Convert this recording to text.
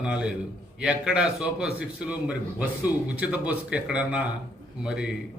లేదు. ఎక్కడ సూపర్ 6లో మరి బస్సు, ఉచిత బస్సుకి ఎక్కడన్నా మరి.